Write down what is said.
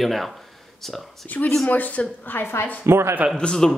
Now. So, should we do more high fives? More high five. This is the